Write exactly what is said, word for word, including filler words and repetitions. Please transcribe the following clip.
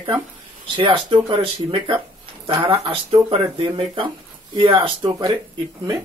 Come, সে আসতেও পারে, She may come, তাহারা আসতেও পারে, They may come, ইহা আসতেও পারে, It may.